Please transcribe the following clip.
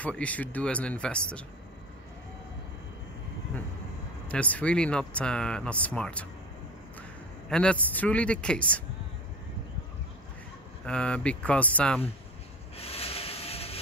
What you should do as an investor. That's really not smart. And that's truly the case. Because